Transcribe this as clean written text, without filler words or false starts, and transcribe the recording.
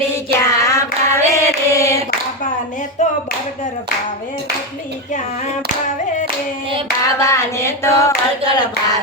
ક્યાં ભાવે રે? બાબાને તો બર્ગર ભાવે, રોટલી ક્યાં ભાવે રે? બાબાને તો બર્ગર ભાવે.